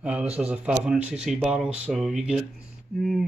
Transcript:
This is a 500cc bottle, so you get